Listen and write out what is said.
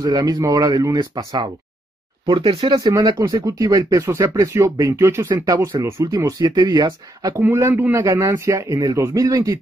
De la misma hora del lunes pasado. Por tercera semana consecutiva, el peso se apreció 28 centavos en los últimos 7 días, acumulando una ganancia en el 2023.